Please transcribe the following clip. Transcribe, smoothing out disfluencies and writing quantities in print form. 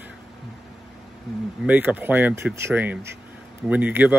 Make a plan to change. When you give